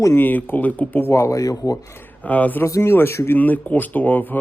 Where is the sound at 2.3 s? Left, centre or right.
Centre.